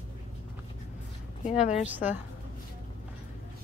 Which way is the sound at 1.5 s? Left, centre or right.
Left.